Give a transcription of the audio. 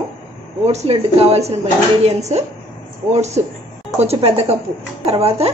Oats laddu కావాల్సిన ingredients: oats కొంచెం పెద్ద కప్పు, తర్వాత.